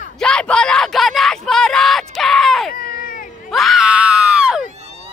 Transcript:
जय बोलो गणेश महाराज के।